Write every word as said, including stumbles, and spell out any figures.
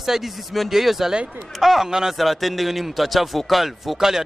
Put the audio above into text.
Asali dix-huit millions, nde yo ozala te. Ah, nga nazala te ndenge nini? Moto atya vocal vocal ya.